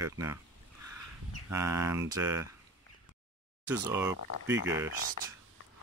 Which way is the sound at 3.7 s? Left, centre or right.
Centre.